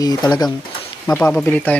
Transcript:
Talagang mapapabili tayo.